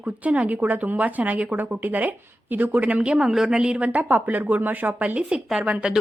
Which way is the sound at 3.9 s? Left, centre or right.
Right.